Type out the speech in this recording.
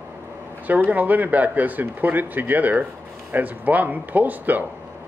So we're going to linen back this and put it together as one posto.